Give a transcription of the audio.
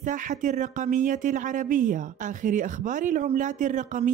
الساحة الرقمية العربية، آخر أخبار العملات الرقمية.